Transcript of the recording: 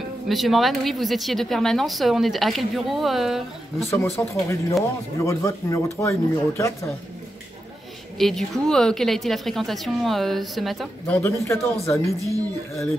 Monsieur Morvan, oui, vous étiez de permanence. On est à quel bureau? Nous sommes au centre Henri Dunant, bureau de vote numéro 3 et numéro 4. Et du coup, quelle a été la fréquentation ce matin? Dans 2014, à midi, elle